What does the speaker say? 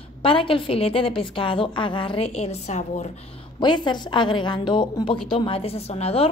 para que el filete de pescado agarre el sabor. Voy a estar agregando un poquito más de sazonador.